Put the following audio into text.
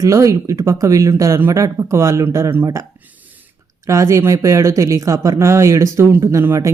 ఇటుపక్క వీళ్ళు ఉంటారనమాట, అటుపక్క వాళ్ళు ఉంటారనమాట. రాజు ఏమైపోయాడో తెలియక అపర్ణ ఏడుస్తూ ఉంటుందన్నమాట.